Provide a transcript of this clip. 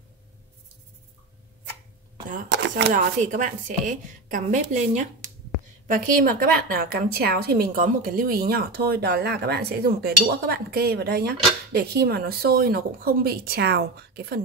Đó, sau đó thì các bạn sẽ cắm bếp lên nhé. Và khi mà các bạn cắm cháo thì mình có một cái lưu ý nhỏ thôi, đó là các bạn sẽ dùng cái đũa các bạn kê vào đây nhé, để khi mà nó sôi nó cũng không bị trào cái phần.